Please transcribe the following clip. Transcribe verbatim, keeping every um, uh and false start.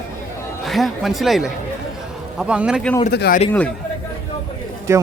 ഏ, മനസ്സിലായില്ലേ? അപ്പോൾ അങ്ങനെയൊക്കെയാണ് ഇവിടുത്തെ കാര്യങ്ങൾ.